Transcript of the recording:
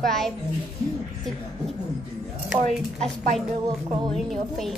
Subscribe or a spider will crawl in your face.